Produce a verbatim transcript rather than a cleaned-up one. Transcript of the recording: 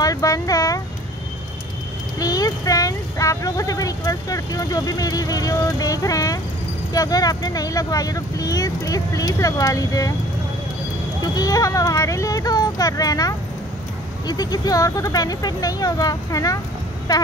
Mall बंद है। Please friends, आप लोगों से भी रिक्वेस्ट करती हूँ जो भी मेरी वीडियो देख रहे हैं कि अगर आपने नहीं लगवाई है तो please please please लगवा लीजिए, क्योंकि ये हम हमारे लिए ही तो कर रहे हैं ना, इसे किसी और को तो बेनिफिट नहीं होगा, है ना।